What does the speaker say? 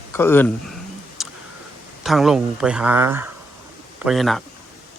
เขาเอิ้นทางลงไปหา พญานาค